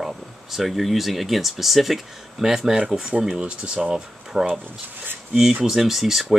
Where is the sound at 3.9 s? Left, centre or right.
Centre.